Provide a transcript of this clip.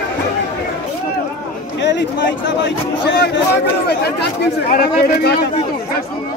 ხელით მაინც და მაინც მოაგროვეთ ერთ ადგილზე. არაფერი.